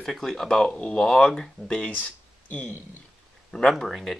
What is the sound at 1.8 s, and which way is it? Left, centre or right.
Speech, left.